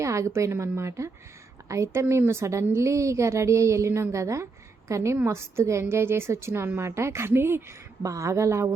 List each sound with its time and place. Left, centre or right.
0.0 s a woman's voice: right
8.0 s a woman's voice: right